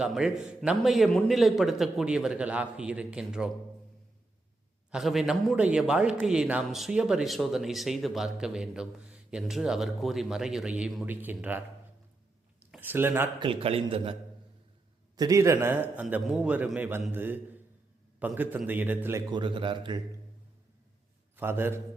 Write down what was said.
நம்மையே முன்னிலைப்படுத்தக்கூடியவர்களாக இருக்கின்றோம். ஆகவே நம்முடைய வாழ்க்கையை நாம் சுயபரிசோதனை செய்து பார்க்க வேண்டும் என்று அவர் கூறி மறையுரையை முடிக்கின்றார். சில நாட்கள் கழிந்தன. திடீரென அந்த மூவருமே வந்து பங்கு தந்தை இடத்தில் கூறுகிறார்கள், ஃபாதர்,